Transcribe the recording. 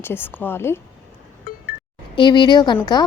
చేసుకోవాలి. ఈ వీడియో కనుక